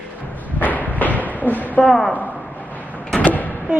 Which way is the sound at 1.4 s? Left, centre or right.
Left.